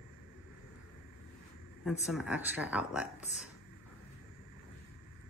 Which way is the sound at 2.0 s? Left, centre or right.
Centre.